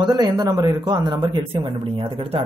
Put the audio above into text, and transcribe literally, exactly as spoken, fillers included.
முதல்ல எந்த நம்பர் இருக்கோ அந்த நம்பருக்கு எல்சிஎம் கண்டுபிடிங்க. அதுக்கடுத்து.